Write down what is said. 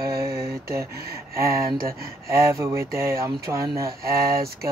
And every day I'm trying to ask.